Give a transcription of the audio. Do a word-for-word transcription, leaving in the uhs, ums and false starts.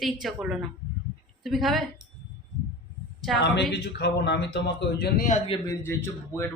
ইচ্ছা করলো না। তুমি খাবে চা? আমি কিছু খাবো না, আমি তোমাকে ওই জন্যই আজকে বেরিয়ে। বুয়েট।